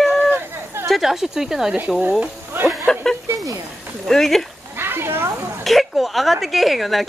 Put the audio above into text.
ちゃちゃ足ついてないでしょ。浮いてんねや。浮いてる。結構上がってけえへんよな。